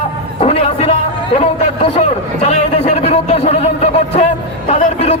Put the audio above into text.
খুনি হাসিনা এবং তার দোসর যারা এদেশের বিরুদ্ধে ষড়যন্ত্র করছে তাদের বিরুদ্ধে।